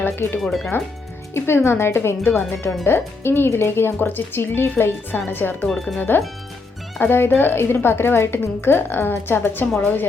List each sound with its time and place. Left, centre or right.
0.0 s speech: left
0.3 s speech: centre
1.3 s a woman's voice: left
5.6 s speech: centre
6.0 s a woman's voice: left